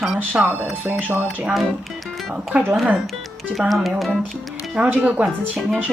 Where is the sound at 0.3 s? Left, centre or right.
Right.